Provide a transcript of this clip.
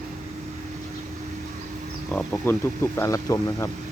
ขอบพระคุณทุกๆการรับชมนะครับ